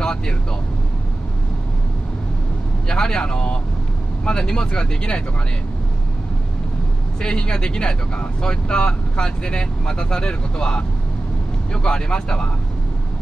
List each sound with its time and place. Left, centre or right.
0.0 s vehicle: centre
2.9 s speech: centre
7.2 s speech: centre